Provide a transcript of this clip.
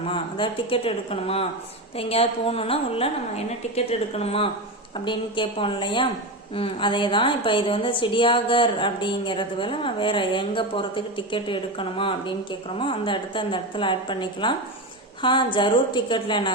அதாவது டிக்கெட் எடுக்கணுமா? இப்போ எங்கேயாவது போகணுன்னா உள்ள நம்ம என்ன டிக்கெட் எடுக்கணுமா அப்படின்னு கேட்போம் இல்லையா? அதே தான் இப்போ இது வந்து சிடியாகர் அப்படிங்கிறது வேற, நம்ம வேறு எங்கே போகிறதுக்கு டிக்கெட் எடுக்கணுமா அப்படின்னு கேட்குறோமோ அந்த இடத்த அந்த இடத்துல ஆட் பண்ணிக்கலாம். ஹா ஜரூர் டிக்கெட் லேனா.